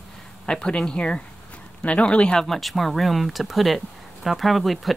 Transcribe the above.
I put in here, and I don't really have much more room to put it, but I'll probably put